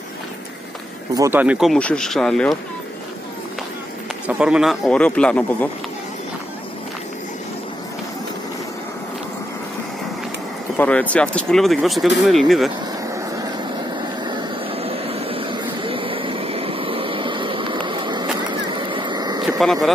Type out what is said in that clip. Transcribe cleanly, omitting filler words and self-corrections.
Βοτανικό μουσείο, σας ξαναλέω. Θα πάρουμε ένα ωραίο πλάνο από εδώ. Το πάρω έτσι. Αυτές που βλέπετε εκεί πέρα στο κέντρο είναι Ελληνίδες. Και πάω να περάσω.